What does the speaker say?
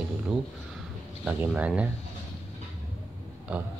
Dulu bagaimana.